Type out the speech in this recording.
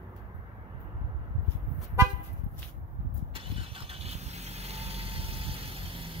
(no speech)